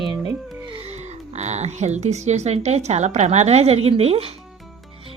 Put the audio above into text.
అండి. Health issues అంటే చాలా ప్రమాదమే జరిగింది.